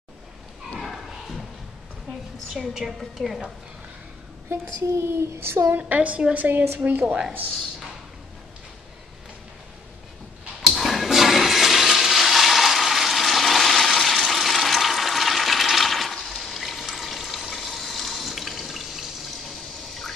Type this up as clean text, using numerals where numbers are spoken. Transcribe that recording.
I can stare Jack here now. Let's see, Sloan S, USAS, Regal S.